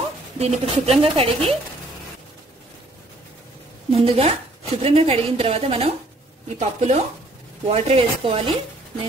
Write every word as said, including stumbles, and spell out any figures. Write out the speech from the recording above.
దీన్ని ఇప్పుడు శుభ్రంగా కడిగి ముందుగా శుభ్రంగా కడిగిన తర్వాత మనం ఈ పప్పులో వాటర్ వేసుకోవాలి. నేను